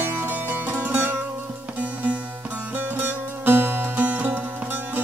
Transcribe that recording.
(no speech)